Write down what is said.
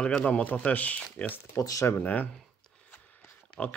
Ale wiadomo, to też jest potrzebne. Ok.